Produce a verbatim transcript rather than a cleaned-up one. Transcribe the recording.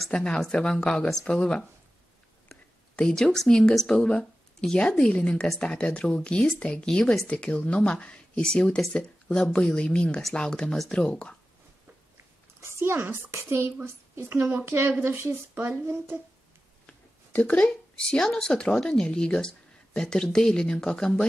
Mėgstamiausia Van Gogo spalva? Tai džiaugsminga spalva. Ja dailininkas tapė draugystę, gyvastį, kilnumą. Jis jautėsi labai laimingas laukdamas draugo. Sienos kreivos. Jis nemokėjo gražiai spalvinti. Tikrai, sienos atrodo nelygios, bet ir dailininko kambarys.